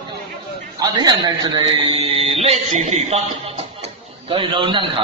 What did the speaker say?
啊，你现在一个历史地方，所以都让卡。